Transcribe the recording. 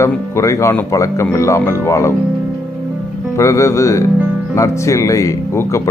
குறை காணும் பழக்கம் இல்லாமல் வாழவும், பிறரது நற்செயலை.